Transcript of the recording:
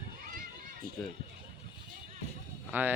જોઈ. આ.